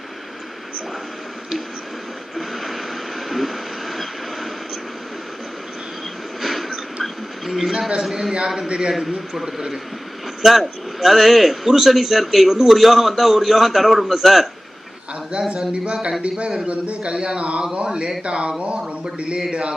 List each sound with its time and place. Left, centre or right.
2.3 s vehicle: centre
6.4 s a sound: centre
7.7 s a man's voice: centre
15.3 s a man's voice: centre